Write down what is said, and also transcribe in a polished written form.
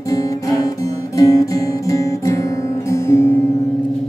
(no speech)